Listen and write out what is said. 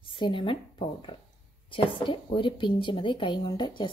Cinnamon powder just ഒരു pinch മതി. കൈ കൊണ്ട്.